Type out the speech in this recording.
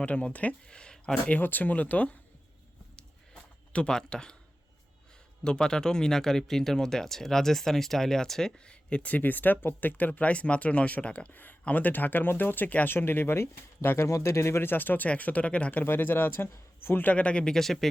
মধ্যে। আর এ হচ্ছে মূলত দোপাট্টা, দোপাট্টাটাও মিনাকারি প্রিন্টের মধ্যে আছে, রাজস্থানি স্টাইলে আছে এই থ্রি পিসটা। প্রত্যেকটার প্রাইস মাত্র 900 টাকা। আমাদের ঢাকার মধ্যে হচ্ছে cash on delivery. ঢাকার মধ্যে ডেলিভারি চার্জটা হচ্ছে 100 টাকা। ঢাকার বাইরে যারা আছেন ফুল টাকাটাকে বিকাশে পে।